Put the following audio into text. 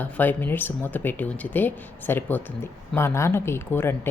5 minutes మూత పెట్టి ఉంచితే సరిపోతుంది. మా నాన్నకు ఈ కూర అంటే.